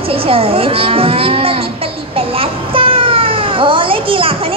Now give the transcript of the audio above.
เฉยๆ ปลิปลิปลัตตา โอ้เลขกี่หลักคะเนี่ย?